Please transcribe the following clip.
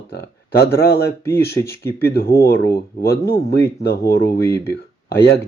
Та драла пішечки під гору, в одну мить на гору вибіг. А як